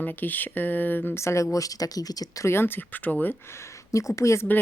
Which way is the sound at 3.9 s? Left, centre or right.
Left.